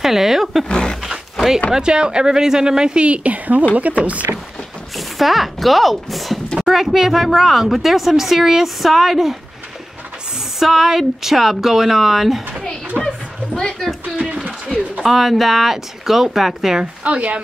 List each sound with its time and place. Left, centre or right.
0.0 s speech: centre
0.7 s roaring cats: left
1.7 s speech: right
3.1 s speech: right
4.9 s speech: centre
10.6 s speech: centre
15.0 s speech: centre
17.0 s speech: right